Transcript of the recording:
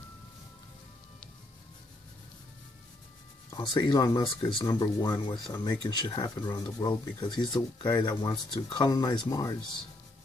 I'll say Elon Musk is number one with making shit happen around the world because he's the guy that wants to colonize Mars.